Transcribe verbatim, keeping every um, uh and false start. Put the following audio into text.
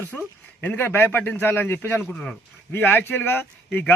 ఎందుకంటే భయపట్టించాలని చెప్పేసి అనుకుంటున్నారు. ఈ యాక్చువల్గా ఈ.